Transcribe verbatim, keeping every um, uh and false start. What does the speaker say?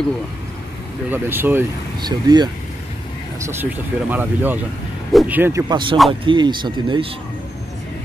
Deus abençoe seu dia, essa sexta-feira maravilhosa. Gente, eu passando aqui em Santa Inês.